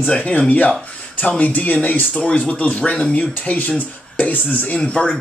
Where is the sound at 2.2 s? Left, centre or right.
Left.